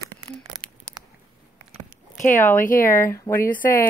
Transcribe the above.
Okay, Ollie, here. What do you say?